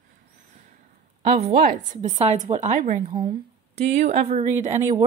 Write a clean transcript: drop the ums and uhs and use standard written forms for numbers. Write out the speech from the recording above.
Of what, besides what I bring home, do you ever read any word?